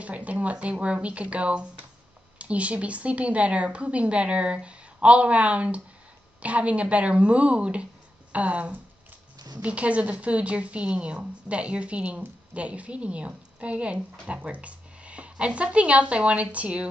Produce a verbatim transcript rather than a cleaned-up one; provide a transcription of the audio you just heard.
Different than what they were a week ago. You should be sleeping better, pooping better, all around having a better mood, uh, because of the food you're feeding you, that you're feeding, that you're feeding you. Very good. That works. And something else I wanted to